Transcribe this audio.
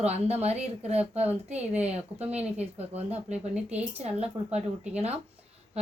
அந்த மாதிரி இருக்கிறப்ப வந்துட்டு இது குப்பைமேனி ஃபேஸ் பேக் வந்து அப்ளை பண்ணி தேய்ச்சி நல்லா குளிப்பாட்டி விட்டிங்கன்னா.